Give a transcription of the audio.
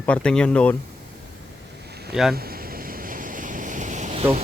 Parting yun doon. Yan. Ito.